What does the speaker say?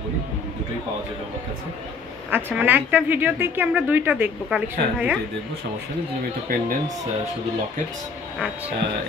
বলি, দুটোই পাওয়া যাবে আমার কাছে। আচ্ছা, মানে একটা ভিডিওতে কি আমরা দুইটা দেখবো কালেকশন ভাইয়া? দুটোই দেখবো, সমস্যা নেই। যেমন এটা পেন্ডেন্টস, শুধু লকেটস। আচ্ছা।